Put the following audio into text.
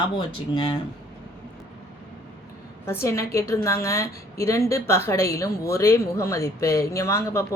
ஞாபகம் வச்சுங்க. ஃபஸ்ட் என்ன கேட்டிருந்தாங்க? இரண்டு பகடையிலும் ஒரே முகமதிப்பு. இங்கே வாங்க பார்ப்போம்.